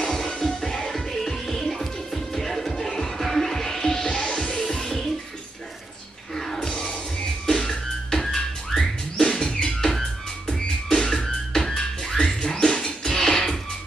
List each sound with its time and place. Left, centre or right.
0.0 s music: centre
4.0 s music: left
6.3 s music: centre
9.1 s music: left
12.4 s beatboxing: centre
12.8 s music: centre